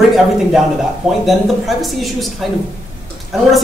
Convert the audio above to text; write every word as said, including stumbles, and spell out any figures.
Bring everything down to that point, then the privacy issue is kind of, I don't want to say.